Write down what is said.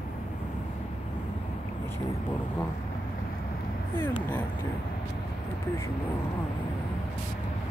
He doesn't have to. I'm pretty sure.